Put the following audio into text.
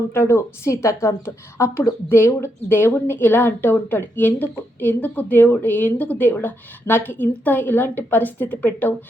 ఉంటాడు సీతాకాంత్. అప్పుడు దేవుణ్ణి ఇలా అంటూ ఉంటాడు, ఎందుకు దేవుడా నాకు ఇంత ఇలాంటి పరిస్థితి పెట్టావు?